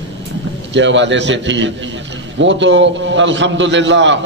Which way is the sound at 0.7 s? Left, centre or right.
Right.